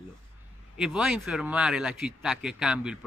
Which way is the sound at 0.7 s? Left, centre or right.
Centre.